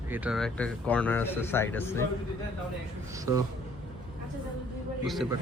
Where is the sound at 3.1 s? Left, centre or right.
Centre.